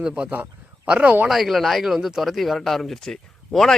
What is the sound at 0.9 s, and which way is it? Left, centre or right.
Speech, right.